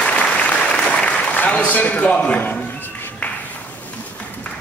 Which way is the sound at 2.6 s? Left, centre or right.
Left.